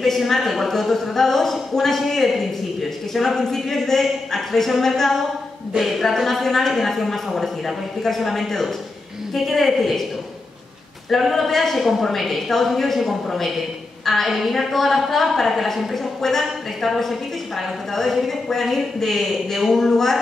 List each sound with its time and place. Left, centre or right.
0.3 s a woman's voice: centre
11.1 s a woman's voice: centre
11.8 s a woman's voice: centre